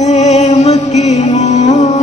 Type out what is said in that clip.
प्रेम की।